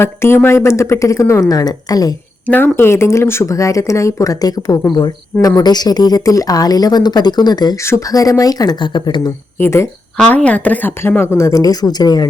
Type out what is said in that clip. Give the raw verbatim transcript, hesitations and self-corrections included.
ഭക്തിയുമായി ബന്ധപ്പെട്ടിരിക്കുന്ന ഒന്നാണ്, അല്ലേ? നാം ഏതെങ്കിലും ശുഭകാര്യത്തിനായി പുറത്തേക്ക് പോകുമ്പോൾ നമ്മുടെ ശരീരത്തിൽ ആലില വന്നു പതിക്കുന്നത് ശുഭകരമായി കണക്കാക്കപ്പെടുന്നു. ഇത് ആ യാത്ര സഫലമാകുന്നതിന്റെ സൂചനയാണ്.